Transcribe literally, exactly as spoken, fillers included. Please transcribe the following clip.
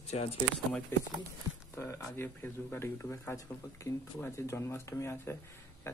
যে আজকে সময় পেয়েছি, তো আজকে ফেসবুক আর ইউটিউবে কাজ করবো। কিন্তু আজকে জন্মাষ্টমী আছে।